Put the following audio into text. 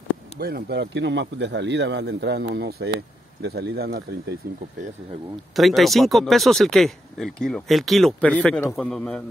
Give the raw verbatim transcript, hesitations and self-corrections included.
Bueno, pero aquí nomás de salida, ¿verdad? De entrada no, no sé. De salida anda treinta y cinco pesos según. treinta y cinco pesos el qué? El kilo. El kilo, perfecto. Sí, pero cuando me,